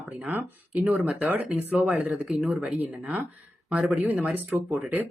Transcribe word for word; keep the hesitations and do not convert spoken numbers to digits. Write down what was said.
அப்படின்னா இன்னொரு மெத்தட், நீங்க ஸ்லோவா எழுதுறதுக்கு இன்னொரு வழி என்னன்னா, மறுபடியும் இந்த மாதிரி ஸ்ட்ரோக் போட்டுட்டு.